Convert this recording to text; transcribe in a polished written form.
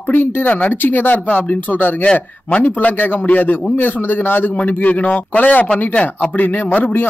அப்படின்ட்டு நான் நடிச்சுக்கிட்டே தான் இருப்பேன் அப்படின்னு சொல்றாருங்க. மன்னிப்பு எல்லாம் கேட்க முடியாது, உண்மையை சொன்னதுக்கு நான் அதுக்கு மன்னிப்பு கேட்கணும், கொலையா பண்ணிட்டேன் அப்படின்னு மறுபடியும்.